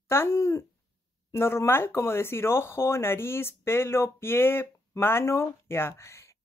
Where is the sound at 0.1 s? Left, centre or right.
Left.